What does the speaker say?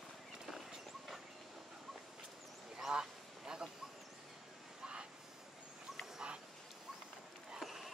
Ra, ra con.